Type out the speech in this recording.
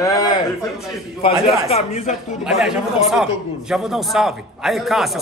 É, fazer as camisas tudo. Aliás, já vou dar um salve. Já vou dar um salve. Aí, Cássio.